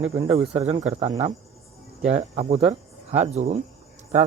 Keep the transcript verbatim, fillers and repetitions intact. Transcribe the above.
पिंड विसर्जन करताना त्या अगोदर हात जोडून.